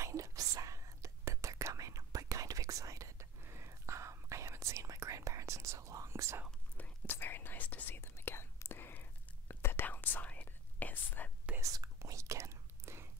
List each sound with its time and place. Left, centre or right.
0.0 s whispering: right
6.8 s whispering: left
11.6 s whispering: right